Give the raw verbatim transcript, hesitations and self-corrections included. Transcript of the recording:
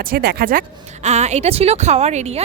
আছে, দেখা যাক। এটা ছিল খাওয়ার এরিয়া।